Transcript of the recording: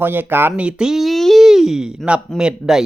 พ่อใหญ่การนี่ติ นับเม็ดได้